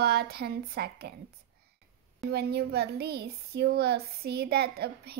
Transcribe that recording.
10 seconds. When you release, you will see that the